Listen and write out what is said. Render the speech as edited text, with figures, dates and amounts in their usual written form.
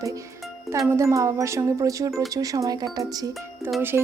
তার মধ্যে মা বাবার সঙ্গে প্রচুর প্রচুর সময় কাটাচ্ছি, তো সেই।